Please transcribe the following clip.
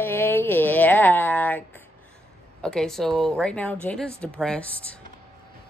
Yeah. Okay, so right now Jada's depressed.